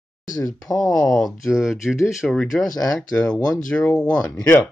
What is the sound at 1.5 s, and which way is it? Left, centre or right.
Speech, centre.